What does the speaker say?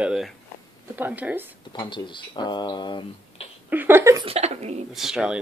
Out there. The punters? The punters. What does that mean? Australian.